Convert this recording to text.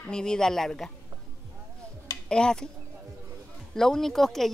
Mi vida larga. Es así. Lo único que